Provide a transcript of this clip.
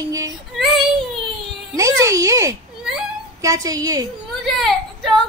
नहीं। नहीं चाहिए? नहीं। क्या चाहिए? मुझे।